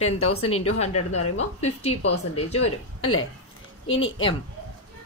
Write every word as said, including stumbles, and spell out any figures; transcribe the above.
Ten thousand into hundred എന്ന് പറയുമ്പോൾ fifty percentage വരും അല്ലേ? ഇനി എം.